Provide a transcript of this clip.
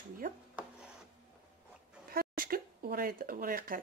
شوية بحال شكل وريقات.